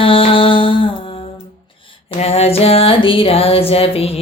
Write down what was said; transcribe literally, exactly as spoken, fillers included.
ರಾಜಾದಿರಾಜವೇ.